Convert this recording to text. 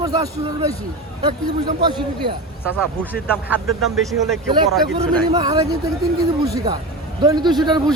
800 টাকার বেশি, এক কেজি ভুসি দাম 65 টাকা। চাচা, ভুসির দাম, খাদ্যের দাম বেশি হলে কেউ করার তাহলে একটা গরু কিছু নাই। মিনিমাম 2.5 কেজি থেকে 3 কেজি ভুসি খায়, দৈনিক 200 টাকার ভুসি।